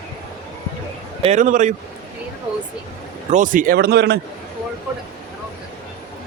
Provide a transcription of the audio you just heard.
പേരൊന്ന് പറയൂ. പേര് റോസി. റോസി, എവിടെ നിന്ന് വരണേ? കോഴിക്കോട്.